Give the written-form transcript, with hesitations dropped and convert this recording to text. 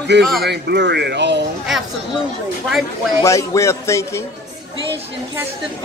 Vision ain't blurry at all. Absolutely. Right way. Right way of thinking. Vision, catch the